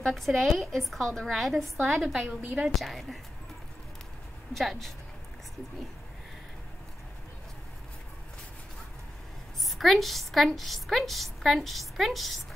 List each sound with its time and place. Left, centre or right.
0.0 s a woman's voice: centre
1.9 s a woman's voice: centre
4.6 s a woman's voice: centre
9.6 s a woman's voice: centre